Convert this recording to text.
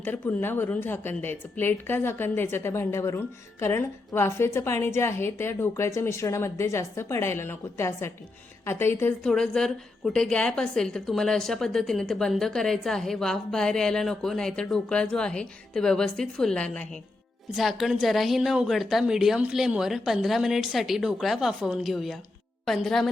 तर पुन्हा वरून झाकण द्यायचं. प्लेट का झाकण द्यायचं त्या भांड्यावरून? कारण वाफेचं पाणी जे आहे त्या ढोकळ्याच्या मिश्रणामध्ये जास्त पडायला नको त्यासाठी. आता इथे थोडं जर कुठे गॅप असेल तर तुम्हाला अशा पद्धतीने ते बंद करायचं आहे. वाफ बाहेर यायला नको, नाहीतर ढोकळा जो आहे ते व्यवस्थित फुलणार नाही. झाकण जराही न उघडता मीडियम फ्लेमवर 15 मिनिटसाठी ढोकळा वाफवून घेऊया. 15.